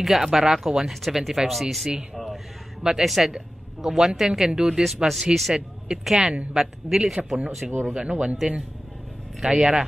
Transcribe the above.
Got a Barako 175cc. But I said 110 can do this, but he said it can, but dili siya puno siguro gano 110. Kaya ra.